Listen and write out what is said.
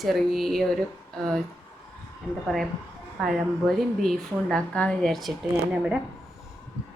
ചെറിയൊരു എന്താ പറയുക, പഴംപൊരിയും ബീഫും ഉണ്ടാക്കാമെന്ന് വിചാരിച്ചിട്ട് ഞാനവിടെ.